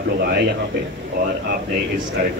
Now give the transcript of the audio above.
लोग आए यहाँ पे और आपने इस कार्यक्रम।